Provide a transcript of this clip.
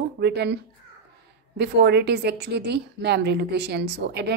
written before it is actually the memory location. So